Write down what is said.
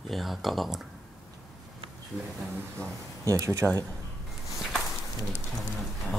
Yeah, I've got that one. Should we head down this way? Yeah, should we try it?